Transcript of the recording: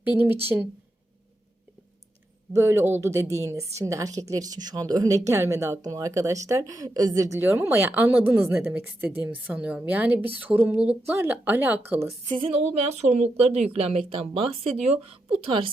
Benim için böyle oldu dediğiniz, şimdi erkekler için şu anda örnek gelmedi aklıma arkadaşlar. Özür diliyorum ama yani anladınız ne demek istediğimi sanıyorum. Yani bir sorumluluklarla alakalı sizin olmayan sorumlulukları da yüklenmekten bahsediyor. Bu tarz.